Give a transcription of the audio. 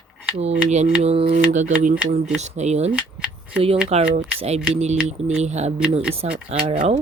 So, yan yung gagawin kong juice ngayon. So, yung carrots ay binili ni Habi nung isang araw.